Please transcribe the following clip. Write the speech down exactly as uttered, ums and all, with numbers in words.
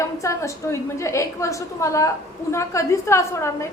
कायमचा नष्ट होईल. म्हणजे एक वर्ष तुम्हाला पुन्हा कधीच त्रास होणार नाही.